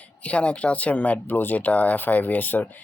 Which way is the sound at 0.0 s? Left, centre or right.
Centre.